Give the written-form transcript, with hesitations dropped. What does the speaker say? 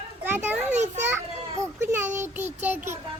പ്രഥമ വിസ കൊക്കും ഞാൻ ടീച്ചർക്ക്.